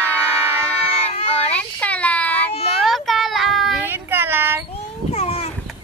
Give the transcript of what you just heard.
Orange color, blue color, green color, pink color.